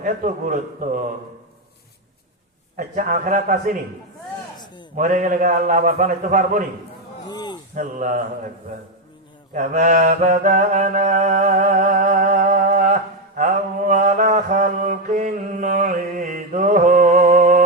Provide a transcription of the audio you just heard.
এত গুরুত্ব। আচ্ছা, আখিরাত আসেনি? মরে গেলে আল্লাহ আবার বানাইতে পারবো নি? আল্লাহু আকবার। কামা বাদানা আউওয়ালা খালকিন নুঈদুহু।